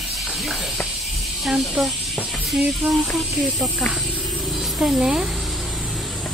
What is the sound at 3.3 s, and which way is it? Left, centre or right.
Speech, centre.